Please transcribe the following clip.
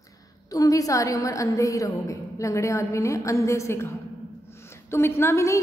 तुम भी सारी उम्र अंधे ही रहोगे, लंगड़े आदमी ने अंधे से कहा। तुम इतना भी नहीं।